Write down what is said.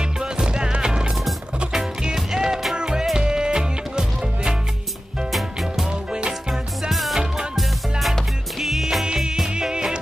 Us down. In every way you go there, you always find someone just like to keep.